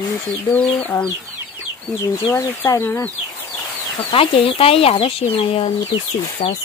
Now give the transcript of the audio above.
Mình chỉ đu, mình chỉ chúa rất tay nó nè. Có cái chỉ những cái giả đó xí mà mình tụi xỉ sao.